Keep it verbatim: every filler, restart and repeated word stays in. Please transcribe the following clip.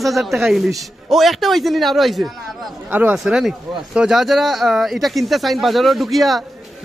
হাজার টাকা ইলিশ। ও একটা হয়েছে নি, আরো আইছে, আরো আছে না নি? তো যারা যারা আহ, এটা কিনতে চাইন, বাজারও ঢুকিয়া।